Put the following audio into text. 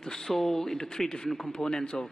The soul into three different components of.